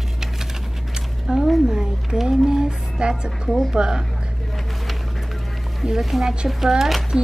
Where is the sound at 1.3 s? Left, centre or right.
Right.